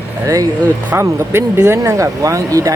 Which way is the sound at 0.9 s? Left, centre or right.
Right.